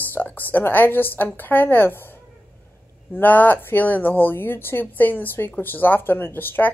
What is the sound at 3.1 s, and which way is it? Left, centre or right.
Speech, left.